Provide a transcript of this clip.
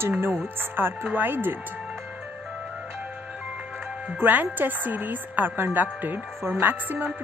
Notes are provided. Grand test series are conducted for maximum.